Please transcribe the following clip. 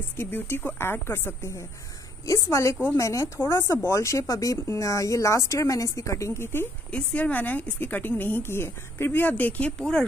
इसकी ब्यूटी को ऐड कर सकते हैं। इस वाले को मैंने थोड़ा सा बॉल शेप, अभी ये लास्ट ईयर मैंने इसकी कटिंग की थी, इस ईयर मैंने इसकी कटिंग नहीं की है, फिर भी आप देखिए पूरा।